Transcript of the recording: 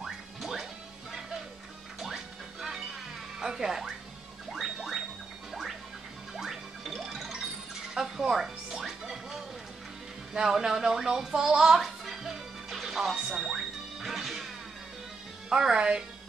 Okay. Of course. No, no, no, no, fall off! Awesome. Alright.